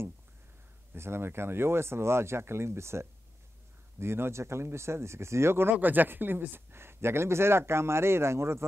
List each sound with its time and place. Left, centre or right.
0.9 s speech: right